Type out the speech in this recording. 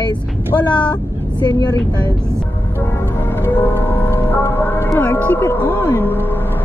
Hola, senoritas. No, keep it on.